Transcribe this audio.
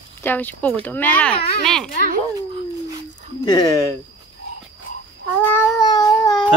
Chào phụ tôi mẹ là mẹ. Yeah.